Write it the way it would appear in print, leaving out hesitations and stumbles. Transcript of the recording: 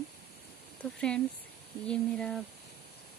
तो फ्रेंड्स, ये मेरा।